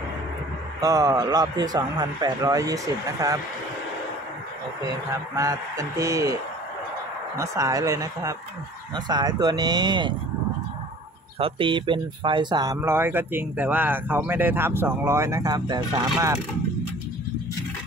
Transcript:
ก็รอบที่ 2,820 นะครับ โอเคครับ มากันที่ หัวสายเลยนะครับ หัวสายตัวนี้ เขาตีเป็นไฟ 300 ก็จริง แต่ว่าเขาไม่ได้ทับ 200 นะครับ แต่สามารถ